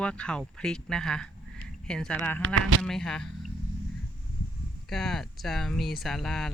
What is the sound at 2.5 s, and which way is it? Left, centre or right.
Speech, right.